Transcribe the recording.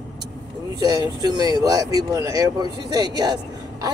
You saying there's too many black people in the airport? She said, yes. I